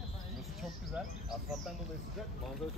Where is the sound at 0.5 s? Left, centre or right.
Centre.